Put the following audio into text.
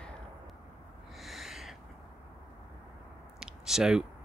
So